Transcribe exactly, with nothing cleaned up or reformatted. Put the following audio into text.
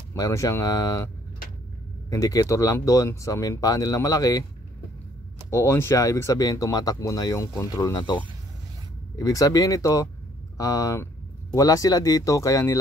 Mayroon siyang uh, indicator lamp doon sa main panel na malaki. O on siya, ibig sabihin tumatakbo na yung control na to. Ibig sabihin nito, uh, wala sila dito kaya nila.